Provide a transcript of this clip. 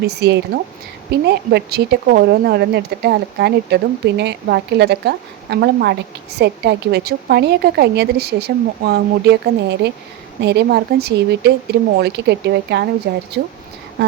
ബിസിയായിരുന്നു. പിന്നെ ബെഡ്ഷീറ്റൊക്കെ ഓരോന്നോരോന്നെടുത്തിട്ട് അലക്കാനിട്ടതും പിന്നെ ബാക്കിയുള്ളതൊക്കെ നമ്മൾ മടക്കി സെറ്റാക്കി വെച്ചു. പണിയൊക്കെ കഴിഞ്ഞതിന് ശേഷം മുടിയൊക്കെ നേരെ നേരെ മാർഗം ചീവിയിട്ട് ഇത്തിരി മുകളിലേക്ക് കെട്ടി വെക്കാമെന്ന് വിചാരിച്ചു.